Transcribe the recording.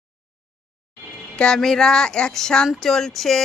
Camera action চলছে।